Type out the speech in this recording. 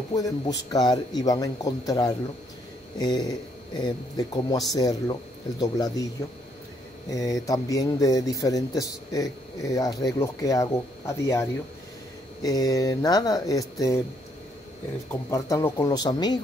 Pueden buscar y van a encontrarlo de cómo hacerlo, el dobladillo. También de diferentes arreglos que hago a diario. Nada, compártanlo con los amigos.